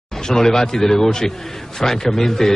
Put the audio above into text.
Sono levati delle voci francamente.